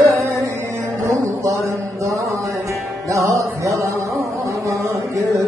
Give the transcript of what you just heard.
Bulvarında ne hak yalan.